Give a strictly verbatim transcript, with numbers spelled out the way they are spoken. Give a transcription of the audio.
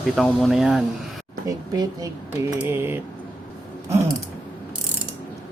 Higpitan ko muna yan. Higpit, higpit.